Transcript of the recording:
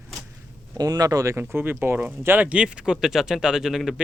ওড়নাটাও দেখুন খুবই বড়। যারা গিফট করতে চাচ্ছেন তাদের জন্য কিন্তু।